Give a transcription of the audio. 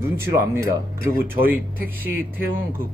눈치로 압니다. 그리고 저희 택시 태운 그